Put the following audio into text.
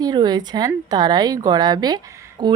রয়েছেন তারাই গড়াবে।